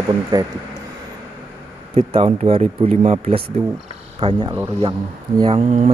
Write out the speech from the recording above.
Maupun kredit. Beat tahun 2015 itu banyak lur yang.